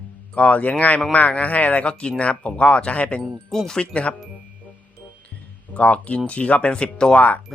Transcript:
ก็เลี้ยงง่ายมากๆนะ ให้อะไรก็กินนะครับ ผมก็จะให้เป็นกุ้งฟิตนะครับ ก็กินทีก็เป็น 10 ตัว